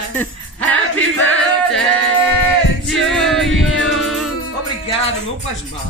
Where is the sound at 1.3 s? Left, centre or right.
Centre.